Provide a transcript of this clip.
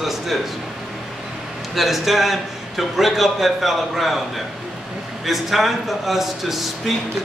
Us this, that it's time to break up that fallow ground now. It's time for us to speak to